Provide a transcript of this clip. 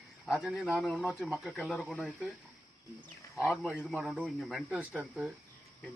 ಆಚೆಂಜಿ ನಾನು ಉಣ್ಣೋಚಿ ಮಕ್ಕಕ್ಕೆಲ್ಲರೂ ಕೂಡ ಐತೆ ಹಾರ್ಡ್ ಇದು ಮಾಡೋದು ಇಂಜ ಮೆಂಟಲ್ ಸ್ಟ್ರೆಂತ್.